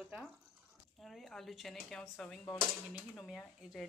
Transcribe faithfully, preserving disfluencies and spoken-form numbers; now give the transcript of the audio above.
होता। और आलू चने के हांव सर्विंग बाउल में गिनी गिनूमिया। रेडी।